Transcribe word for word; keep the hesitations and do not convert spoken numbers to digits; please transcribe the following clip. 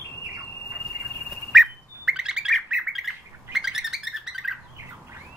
(no speech)